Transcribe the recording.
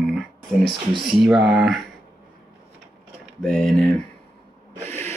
Questa è un'esclusiva. Bene.